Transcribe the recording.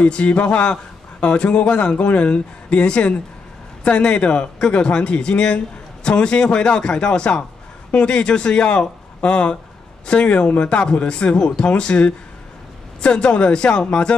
以及包括全国工厂工人连线在内的各个团体，今天重新回到凯道上，目的就是要声援我们大埔的四户，同时郑重的向马政。